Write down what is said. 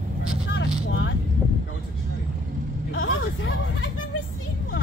It's not a quad. No, it's a trike. Oh, is that what I've never seen one.